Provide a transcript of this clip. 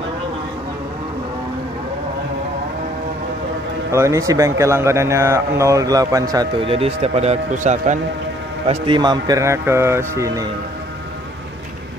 Kalau ini sih bengkel langganannya 081. Jadi setiap ada kerusakan pasti mampirnya ke sini.